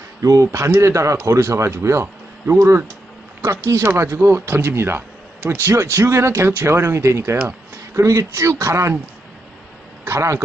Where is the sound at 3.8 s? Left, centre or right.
Right.